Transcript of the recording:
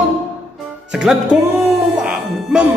شكلتكم.